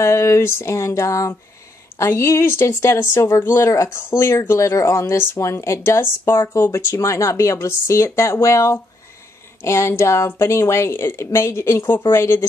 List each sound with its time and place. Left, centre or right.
0.0 s speech: left